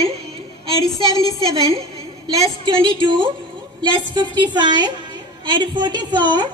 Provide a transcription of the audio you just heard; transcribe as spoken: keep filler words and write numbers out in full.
Add seventy-seven, less twenty-two, less fifty-five, add forty-four.